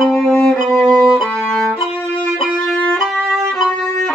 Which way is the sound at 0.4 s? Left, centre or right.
Centre.